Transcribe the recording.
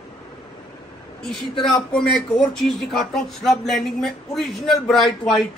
इसी तरह आपको मैं एक और चीज दिखाता हूँ स्लब लाइनिंग में, original bright white.